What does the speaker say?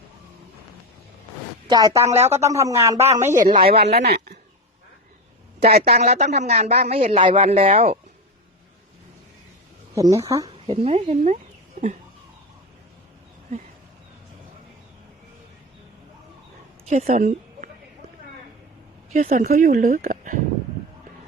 จ่ายตังค์แล้วก็ต้องทำงานบ้างไม่เห็นหลายวันแล้วน่ะ จ่ายตังค์แล้วต้องทำงานบ้างไม่เห็นหลายวันแล้ว เห็นไหมคะ เห็นไหมเห็นไหม เกสรเขาอยู่ลึกอะ